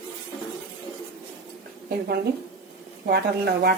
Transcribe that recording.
ఇదిగోండి, వాటర్.